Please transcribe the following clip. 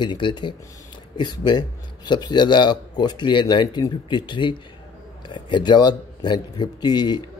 निकले थे। इसमें सबसे ज़्यादा कॉस्टली है 1953 हैदराबाद, 1950।